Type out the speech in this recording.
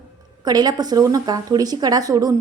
कडेला पसरवू नका, थोडीशी कडा सोडून.